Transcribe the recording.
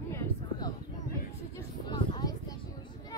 Przecież.